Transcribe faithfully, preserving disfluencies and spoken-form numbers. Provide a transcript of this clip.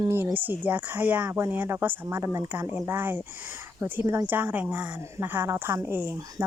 มีหรือฉีดยาฆ่าหญ้าพวกนี้เราก็สามารถดำเนินการเองได้ โดยที่ไม่ต้องจ้างแรงงานนะคะ เราทำเองแล้ว